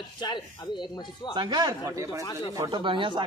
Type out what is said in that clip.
चार अभी एक मछली शंकर फोटो बढ़िया।